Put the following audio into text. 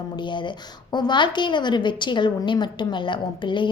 முடியாது. உன் வாழ்க்கையில் வரும் வெற்றிகள் உன்னை மட்டுமல்ல, உன் பிள்ளைகள்.